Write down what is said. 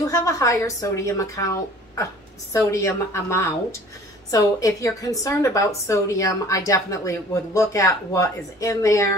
Have a higher sodium amount. So if you're concerned about sodium, I definitely would look at what is in there.